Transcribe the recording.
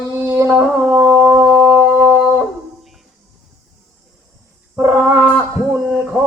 นะ พระคุณข